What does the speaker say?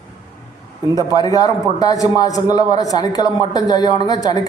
இந்த பரிகாரம் புரட்டாசி மாதங்களில் வர சனிக்கிழமை மட்டும் செய்யணுங்க.